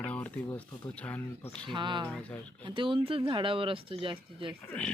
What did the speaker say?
झाडावरती बसतो तो छान पक्षी बघण्यासारखा. आणि ते उंच झाडावर असतो जास्तीत जास्त.